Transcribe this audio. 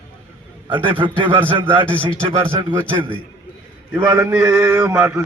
అంటే 50% దాటి 60%కి వచ్చింది. ఇవాళన్నీ ఏవేవో మాటలు.